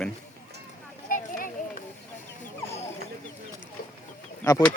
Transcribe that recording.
আপু।